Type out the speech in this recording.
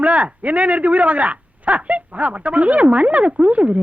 என்ன நிறுத்தி உயிரை வாங்குற? மகா மட்டமான பெரிய மன்மத குஞ்சு.